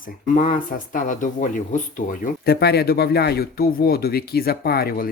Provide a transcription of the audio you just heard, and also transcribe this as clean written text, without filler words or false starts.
Маса стала доволі густою. Тепер я додаю ту воду, в якій запарювали.